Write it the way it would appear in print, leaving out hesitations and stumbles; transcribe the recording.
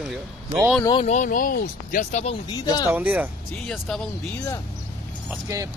No, ya estaba hundida. ¿Ya estaba hundida? Sí, ya estaba hundida. Más que